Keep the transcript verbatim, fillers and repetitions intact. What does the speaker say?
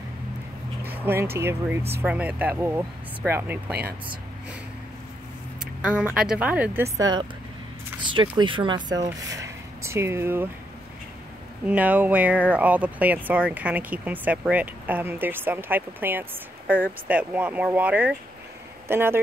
Plenty of roots from it that will sprout new plants. Um, I divided this up strictly for myself to know where all the plants are and kinda keep them separate. Um, there's some type of plants, herbs, that want more water than others.